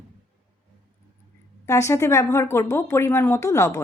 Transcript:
তার সাথে ব্যবহার করব পরিমাণ মতো লবণ।